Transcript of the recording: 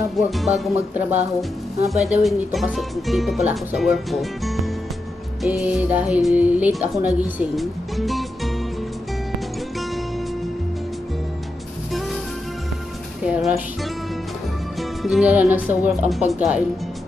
Bago magtrabaho. By the way, dito pala ako sa work ko. Eh, dahil late ako nagising. Kaya rush. Hindi na nasa work ang pagkain.